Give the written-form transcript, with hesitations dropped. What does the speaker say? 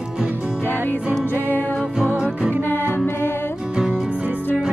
Daddy's in jail for cooking that meth. Sister.